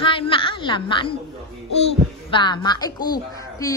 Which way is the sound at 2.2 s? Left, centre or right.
Centre.